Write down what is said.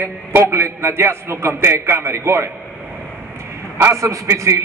Поглед надясно към тези камери, горе. Аз съм специалист.